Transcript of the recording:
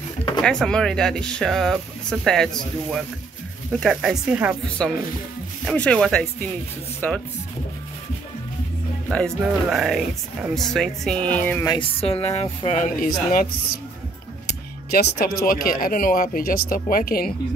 Guys, I'm already at the shop. So tired to do work. Look at, I still have some. Let me show you what I still need to sort. There is no light. I'm sweating. My solar fan is not, just stopped working. I don't know what happened. It just stopped working.